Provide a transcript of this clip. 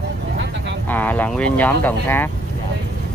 À, là nguyên nhóm Đồng Tháp.